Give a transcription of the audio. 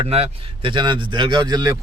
त्याच्यानंतर जळगाव जिल्हे.